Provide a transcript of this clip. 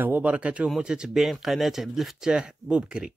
وبركاته متتبعين قناة عبد الفتاح بوبكري.